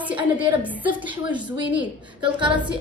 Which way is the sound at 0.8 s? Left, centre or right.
Centre.